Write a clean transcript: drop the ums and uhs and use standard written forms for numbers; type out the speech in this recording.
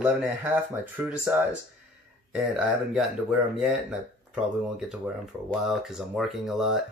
11.5, my true to size, and I haven't gotten to wear them yet, and I probably won't get to wear them for a while because I'm working a lot.